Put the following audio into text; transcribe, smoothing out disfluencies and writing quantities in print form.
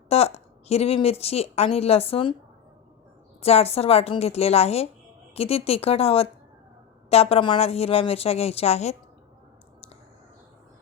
तर हिरवी मिरची आणि लसूण जाडसर वाटून घेतलेला आहे. किती तिखट हवं त्या प्रमाणात हिरव्या मिरच्या घ्यायच्या आहेत.